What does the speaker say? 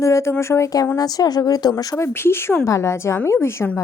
বন্ধুরা, তোমরা সবাই কেমন আছো? আশা করি তোমরা সবাই ভীষণ ভালো আছো, আমিও ভীষণ ভালো।